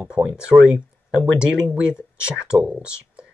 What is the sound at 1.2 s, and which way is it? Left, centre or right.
Speech, centre.